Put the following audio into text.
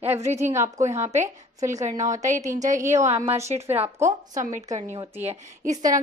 Everything आपको यहाँ पे फिल करना होता है। ये तीन चार ये OMR sheet फिर आपको सबमिट करनी होती है। इस तरह।